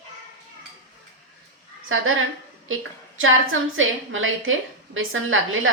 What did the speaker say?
साधारण एक 4 चमचे मला इथे बेसन लागलेलं.